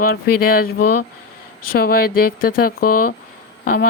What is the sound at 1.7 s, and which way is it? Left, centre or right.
Speech, left.